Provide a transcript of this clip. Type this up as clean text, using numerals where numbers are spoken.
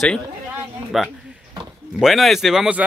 ¿Sí? Va. Bueno, vamos a